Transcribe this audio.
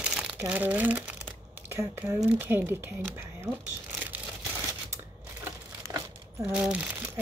Got her a cocoa and candy cane pouch.